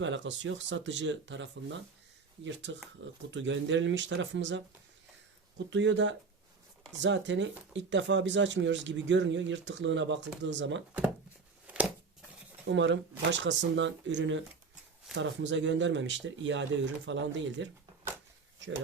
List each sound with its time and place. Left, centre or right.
0.0 s speech: right
11.6 s a sound: centre
12.6 s speech: right